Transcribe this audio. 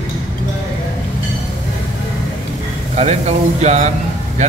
Kalian kalau hujan, jangan.